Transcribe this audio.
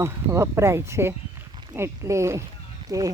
વપરાય છે. એટલે કે.